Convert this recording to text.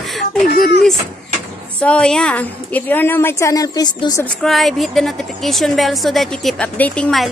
My goodness. So yeah, if you're new on my channel, please do subscribe, hit the notification bell so that you keep updating my